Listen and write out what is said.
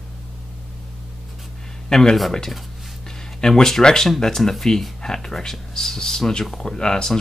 And we got to divide by 2. And which direction? That's in the phi hat direction. So cylindrical